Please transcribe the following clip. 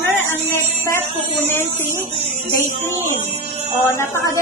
Ang next step, kukunin si day cream. O, napakaganda.